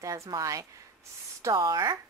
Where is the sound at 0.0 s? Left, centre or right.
Right.